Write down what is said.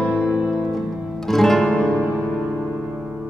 (no speech)